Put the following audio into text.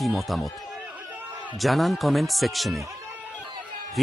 কি মতামত জানান কমেন্ট সেকশনে।